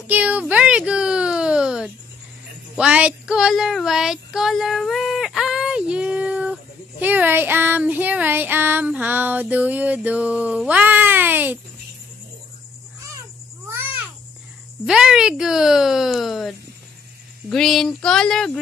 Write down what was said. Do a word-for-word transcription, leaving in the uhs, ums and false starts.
You. Very good. White color, white color, where are you? Here I am, here I am, how do you do? White. White. Very good. Green color,